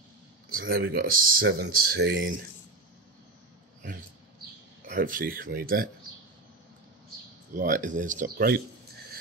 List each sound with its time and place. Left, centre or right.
0.5 s speech: right
4.8 s speech: right
7.5 s speech: right